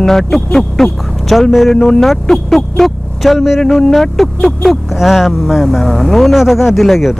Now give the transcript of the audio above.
टुक टुक टुक चल मेरो नुना टुक टुक टुक चल मेरो नुना टुक टुक टुक। आमामा नुना त कहाँ दिलाग्यो त।